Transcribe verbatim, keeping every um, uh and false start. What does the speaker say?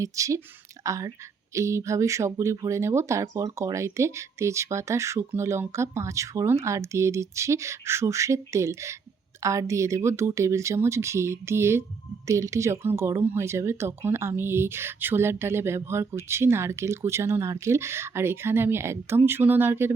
নিচ্ছি। আর এইভাবে সবগুলি ভরে নেব। তারপর কড়াইতে তেজপাতা, শুকনো লঙ্কা, পাঁচ ফোড়ন আর দিয়ে দিচ্ছি সর্ষের তেল, আর দিয়ে দেবো দু টেবিল চামচ ঘি। দিয়ে তেলটি যখন গরম হয়ে যাবে তখন আমি এই ছোলার ডালে ব্যবহার করছি নারকেল, কুচানো নারকেল। আর এখানে আমি একদম ঝুনো নারকেল।